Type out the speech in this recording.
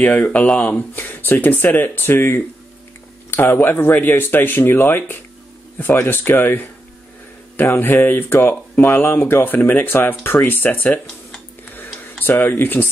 Alarm. So you can set it to whatever radio station you like. If I just go down here, you've got my alarm will go off in a minute because I have preset it. So you can